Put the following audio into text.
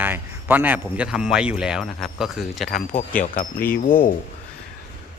เพราะแน่ผมจะทำไว้อยู่แล้วนะครับ ก็คือจะทำพวกเกี่ยวกับรีโว